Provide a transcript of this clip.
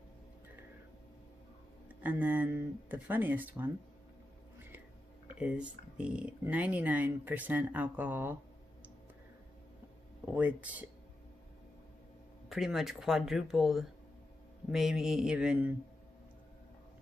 And then the funniest one is the 99% alcohol, which pretty much quadrupled, maybe even.